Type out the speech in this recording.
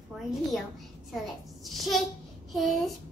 For Leo. So let's shake his.